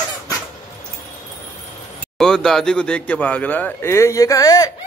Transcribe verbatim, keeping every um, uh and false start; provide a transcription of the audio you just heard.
ओ दादी को देख के भाग रहा है। ए ये का ए।